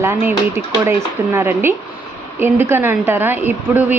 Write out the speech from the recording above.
అలానే వీటికి కూడా ఇస్తున్నారండి. ఎందుకని అంటారా, ఇప్పుడు.